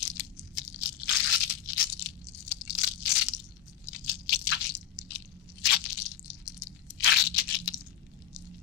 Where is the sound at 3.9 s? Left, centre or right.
Left.